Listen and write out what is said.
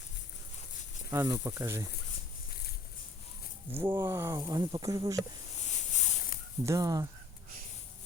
А ну покажи. Вау, а ну покажи, покажи. Да.